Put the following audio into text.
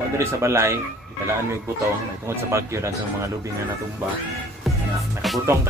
Diri sa balay, itagaan mi og butong tungod sa bagyo daghang mga lubi nga natumba. Nakabutong.